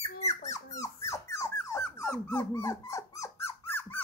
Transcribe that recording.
Oh, puppies.